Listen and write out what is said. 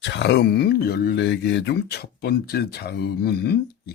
자음 14개 중 첫 번째 자음은 이